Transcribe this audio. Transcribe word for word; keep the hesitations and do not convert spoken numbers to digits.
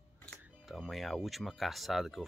Então amanhã é a última caçada que eu